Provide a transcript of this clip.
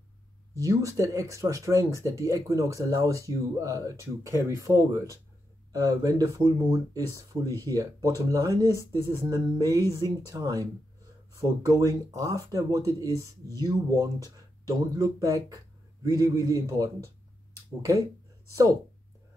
Use that extra strength that the equinox allows you to carry forward when the full moon is fully here. Bottom line is, this is an amazing time for going after what it is you want. Don't look back. Really, really important. Okay, so.